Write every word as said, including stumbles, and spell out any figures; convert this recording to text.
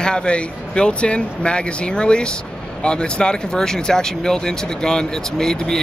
Have a built-in magazine release. Um, it's not a conversion, it's actually milled into the gun. It's made to be